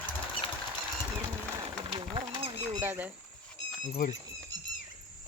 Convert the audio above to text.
ஓரமா வண்டி விடாத. அங்கே பாரு.